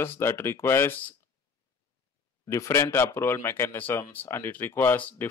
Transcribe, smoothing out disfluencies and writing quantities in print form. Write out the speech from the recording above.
That requires different approval mechanisms and it requires